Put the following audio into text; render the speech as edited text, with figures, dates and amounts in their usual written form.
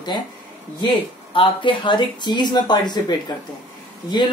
हैं, ये आपके हर एक चीज में पार्टिसिपेट करते हैं। ये।